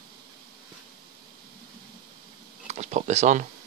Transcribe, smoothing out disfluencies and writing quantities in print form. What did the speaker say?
Let's pop this on.